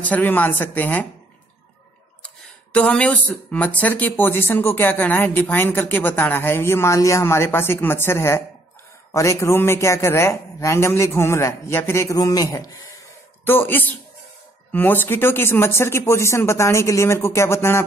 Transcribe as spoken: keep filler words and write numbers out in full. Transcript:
मच्छर भी मान सकते हैं। तो हमें उस मच्छर की पोजीशन को क्या करना है, डिफाइन करके बताना है। ये मान लिया हमारे पास एक मच्छर है और एक रूम में क्या कर रहा है, रैंडमली घूम रहा है या फिर एक रूम में है। तो इस मॉस्किटो की, इस मच्छर की पोजीशन बताने के लिए मेरे को क्या बताना।